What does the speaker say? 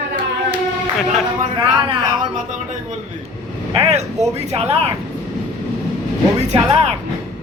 না, না। আমার মাথা মাথাই বলবি। এই অভি চালাক, অভি চালাক।